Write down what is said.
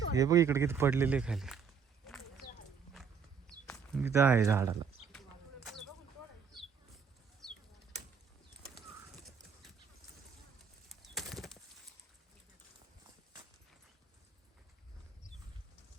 हे बघ इकडे किती पडलेले खाली. इथं आहे झाडाला.